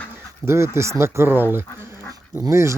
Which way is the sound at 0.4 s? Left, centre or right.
Right.